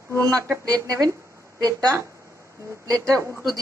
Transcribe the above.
পুরোনো একটা প্লেট নেবেন, প্লেটটা উল্টো।